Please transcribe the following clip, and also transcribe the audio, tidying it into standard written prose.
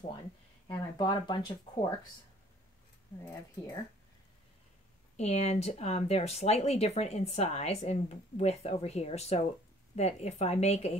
One, and I bought a bunch of corks I have here, and they're slightly different in size and width over here, so that if I make a